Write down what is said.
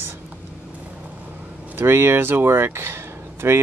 3 years of work. 3